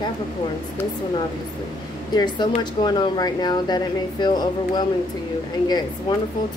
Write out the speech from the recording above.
Capricorns, this one obviously. There's so much going on right now that it may feel overwhelming to you, and yet it's wonderful.